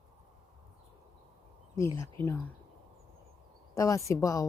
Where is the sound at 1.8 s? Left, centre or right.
Centre.